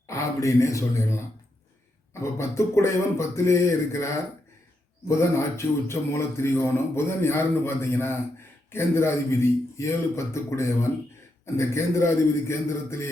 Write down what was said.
அப்படின்னே சொல்லிடலாம். அப்போ 10 குடையவன் 10லேயே இருக்கிறார். புதன் ஆட்சி உச்ச மூல திரிகோணம். புதன் யாருன்னு பார்த்தீங்கன்னா கேந்திராதிபதி, 7 10 குடையவன். அந்த கேந்திராதிபதி கேந்திரத்திலே